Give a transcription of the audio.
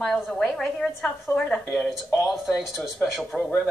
Miles away, right here in South Florida. Yeah, and it's all thanks to a special program.